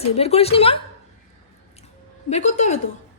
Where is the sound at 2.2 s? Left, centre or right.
Centre.